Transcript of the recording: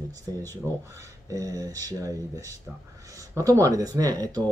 選手の試合でした。まあ、ともあれですね、